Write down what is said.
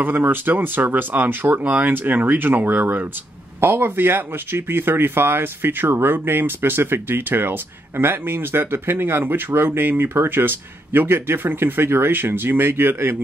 Of them are still in service on short lines and regional railroads. All of the Atlas GP35s feature road name specific details, and that means that depending on which road name you purchase, you'll get different configurations. You may get a